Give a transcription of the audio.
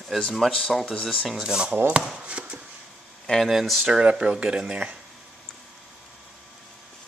As much salt as this thing's going to hold, and then stir it up real good in there.